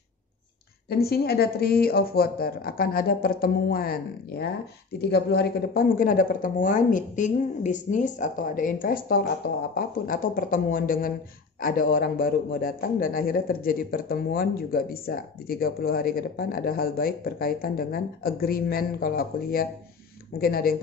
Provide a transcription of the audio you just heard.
Dan di sini ada Three of Water, akan ada pertemuan ya. Di 30 hari ke depan mungkin ada pertemuan, meeting, bisnis, atau ada investor atau apapun, atau pertemuan dengan ada orang baru mau datang dan akhirnya terjadi pertemuan juga bisa. Di 30 hari ke depan ada hal baik berkaitan dengan agreement kalau aku lihat. Mungkin ada yang